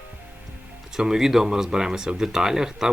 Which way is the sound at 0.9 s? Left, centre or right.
Centre.